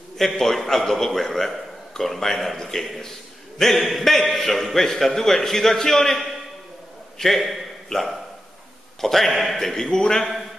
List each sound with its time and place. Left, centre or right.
0.2 s a man's voice: centre
9.6 s a man's voice: centre